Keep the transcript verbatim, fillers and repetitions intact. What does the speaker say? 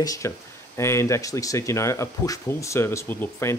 And actually said, you know, a push-pull service would look fantastic.